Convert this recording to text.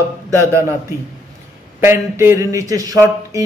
দাদা নাতি। প্যান্টের নিচে শর্ট।